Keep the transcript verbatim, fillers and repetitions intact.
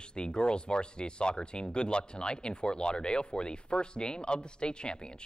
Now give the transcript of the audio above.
The girls varsity soccer team good luck tonight in Fort Lauderdale for the first game of the state championship.